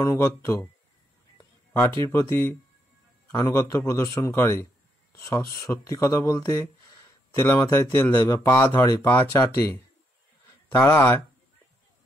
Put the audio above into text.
আনুগত্য, পার্টির প্রতি আনুগত্য প্রদর্শন করে। সত্যি কথা বলতে তেলা মাথায় তেল দেয় বা পা ধরে, পা চাটে। তারা।